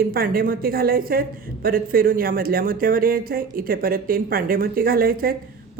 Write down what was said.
3 पांढरे मोती घालायचे आहेत. परत फिरून या मधल्या मोत्यावर यायचं आहे. इथे परत 3 पांढरे मोती घालायचे आहेत.